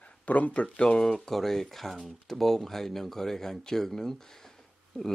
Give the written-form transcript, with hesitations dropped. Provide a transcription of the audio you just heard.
ព្រំប្រទល់កូរ៉េខាងត្បូងហើយនិងកូរ៉េខាងជើងនឹង។